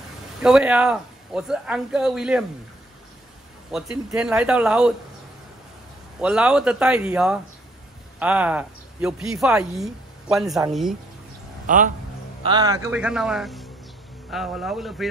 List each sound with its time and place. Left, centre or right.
0.4 s speech: centre
3.7 s speech: centre
6.2 s speech: centre
11.6 s speech: right
12.4 s speech: centre